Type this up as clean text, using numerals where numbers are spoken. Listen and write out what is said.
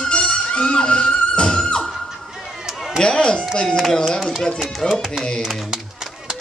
Yes, ladies and gentlemen, that was Betsy Propane.